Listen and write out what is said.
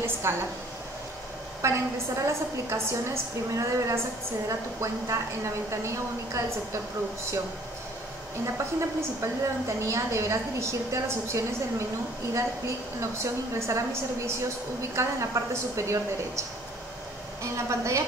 Escala. Para ingresar a las aplicaciones, primero deberás acceder a tu cuenta en la ventanilla única del sector producción. En la página principal de la ventanilla deberás dirigirte a las opciones del menú y dar clic en la opción Ingresar a mis servicios ubicada en la parte superior derecha. En la pantalla